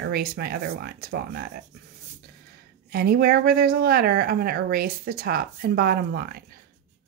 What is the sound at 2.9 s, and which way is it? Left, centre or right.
Speech, right.